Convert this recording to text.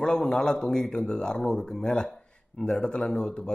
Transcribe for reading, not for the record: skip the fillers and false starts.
எவ்வளவு நாளாக தொங்கிக்கிட்டு இருந்தது 600க்கு மேலே. இந்த இடத்துல.